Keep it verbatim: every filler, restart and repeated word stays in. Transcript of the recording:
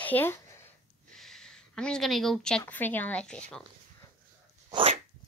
Yeah. I'm just gonna go check freaking Electric phone.